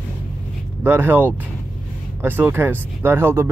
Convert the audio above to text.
That helped. I still can't, that helped a bit.